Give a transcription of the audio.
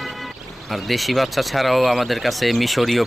আর দেশি বাচ্চা ছাড়াও আমাদের কাছে মিশরীয়।